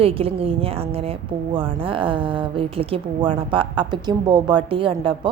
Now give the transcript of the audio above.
കഴിക്കലും കഴിഞ്ഞ് അങ്ങനെ പോവുകയാണ്, വീട്ടിലേക്ക് പോവുകയാണ്. അപ്പോൾ അപ്പയ്ക്കും ബോബാട്ടി കണ്ടപ്പോൾ.